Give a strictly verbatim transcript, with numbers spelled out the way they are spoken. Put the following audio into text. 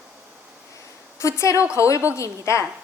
부채로 거울 보기입니다.